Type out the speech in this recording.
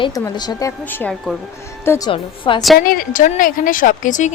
তোমাদের সাথে এখন শেয়ার করব। তো চলো, ফার্স্ট রানির জন্য এখানে সব কিছুই।